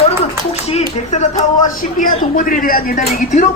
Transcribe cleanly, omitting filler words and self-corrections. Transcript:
여러분 혹시 백사자 타워와 신비한 동물들에 대한 옛날 얘기 들어?